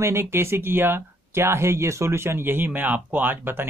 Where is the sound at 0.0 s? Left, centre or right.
Right.